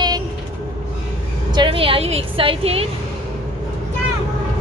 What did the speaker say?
Jeremy, are you excited? Yeah.